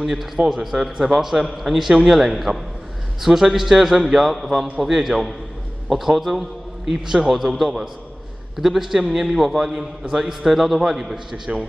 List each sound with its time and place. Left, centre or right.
0.0 s a man's voice: centre
0.4 s a man's voice: centre
0.7 s a man's voice: centre